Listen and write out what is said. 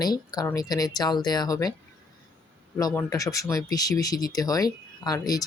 নেই, কারণ এখানে চাল দেয়া হবে। লবণটা সবসময় বেশি বেশি দিতে হয়। আর এই।